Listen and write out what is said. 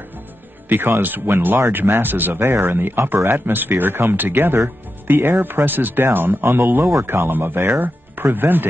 Because when large masses of air in the upper atmosphere come together, the air presses down on the lower column of air, preventing